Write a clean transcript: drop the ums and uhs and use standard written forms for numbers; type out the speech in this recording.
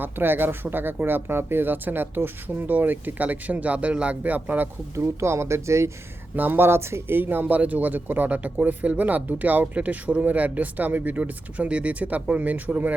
মাত্র 1100 টাকা করে আপনারা পেয়ে যাচ্ছেন এত সুন্দর একটি কালেকশন। যাদের লাগবে আপনারা খুব দ্রুত আমাদের যেই নাম্বার আছে এই নাম্বারে যোগাযোগ করে অর্ডারটা করে ফেলবেন। আর দুটি আউটলেটের শোরুমের অ্যাড্রেসটা আমি ভিডিও ডিসক্রিপশন দিয়ে দিয়েছি, তারপর মেন শোরুমের।